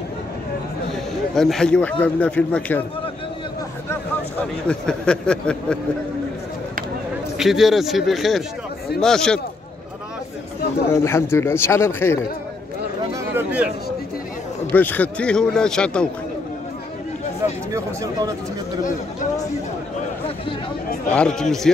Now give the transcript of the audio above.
نحيوا أحبابنا في المكان. كي داير السي بخير؟ ناشط الحمد لله. شحال الخيرات؟ باش خدتيه ولا اش عطاوك؟ 350 عطاونا 300 درهم. عرض مزيان.